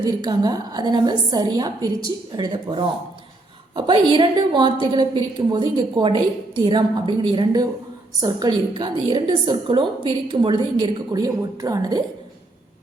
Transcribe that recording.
இருக்காங்க. அதை நம்ம சரியாக பிரித்து எழுத போகிறோம். அப்போ இரண்டு வார்த்தைகளை பிரிக்கும் போது இங்கே கொடை, திறம் அப்படிங்கிற இரண்டு சொற்கள் இருக்குது. அந்த இரண்டு சொற்களும் பிரிக்கும் பொழுது இங்கே இருக்கக்கூடிய ஒற்றானது.